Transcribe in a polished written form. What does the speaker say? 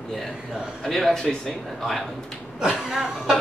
Yeah, no. Have you ever actually seen that? I haven't. No.